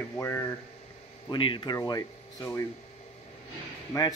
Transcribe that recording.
Where we needed to put our weight. So we matched.